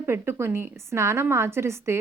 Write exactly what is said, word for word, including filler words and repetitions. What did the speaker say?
పెట్టుకుని స్నానం ఆచరిస్తే.